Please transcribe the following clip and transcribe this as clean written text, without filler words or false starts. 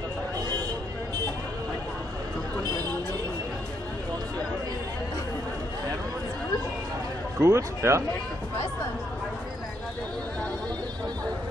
Gut, ja? Ich weiß nicht.